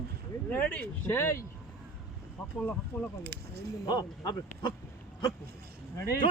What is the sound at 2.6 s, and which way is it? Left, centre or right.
Speech, centre.